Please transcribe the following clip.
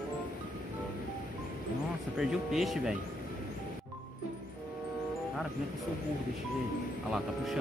Nossa, perdi o peixe, velho. Cara, como é que eu sou burro desse jeito? Olha lá, tá puxando.